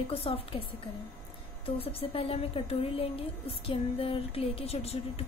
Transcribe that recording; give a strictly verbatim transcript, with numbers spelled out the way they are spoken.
को सॉफ्ट कैसे करें, तो सबसे पहले हम एक कटोरी लेंगे, उसके अंदर क्ले के छोटे छोटे।